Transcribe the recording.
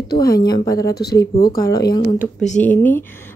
Itu hanya 400.000. Kalau yang untuk besi ini